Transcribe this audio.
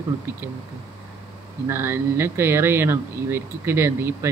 കുളിപ്പിക്കാം നമുക്ക്. നല്ല കെയർ ചെയ്യണം ഇവർക്കൊക്കെ എന്തെങ്കിലും.